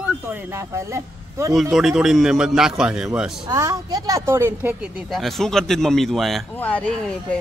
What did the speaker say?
ફૂલ તોડી નાખવા લે. ફૂલ તોડી તોડીને નાખવા છે બસ. હા, કેટલા તોડીને ફેંકી દીધા. શું કરતી મમ્મી તું અહીંયા? હું આ રીંગણી.